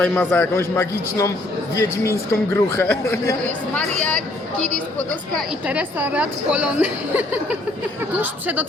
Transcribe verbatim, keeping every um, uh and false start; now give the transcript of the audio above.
Ma za jakąś magiczną, wiedźmińską gruchę. To jest Maria Curie Skłodowska i Teresa Radpolon. Tuż przed.